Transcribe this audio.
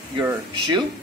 Your shoe.